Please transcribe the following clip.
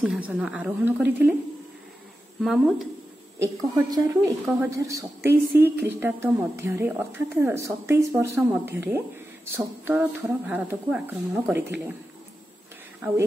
ସିଂହାସନ ଆରୋହଣ କରିଥିଲେ। ମାମୁଦ 1000ରୁ 1027 ଖ୍ରୀଷ୍ଟାବ୍ଦ ମଧ୍ୟରେ, ଅର୍ଥାତ୍ 27 ବର୍ଷ ମଧ୍ୟରେ 17 ଥର ଭାରତକୁ ଆକ୍ରମଣ କରିଥିଲେ। ଆଉ।